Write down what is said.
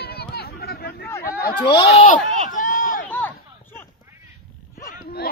Ocho!